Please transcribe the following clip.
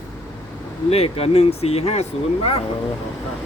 เลขก็1450มา โอ้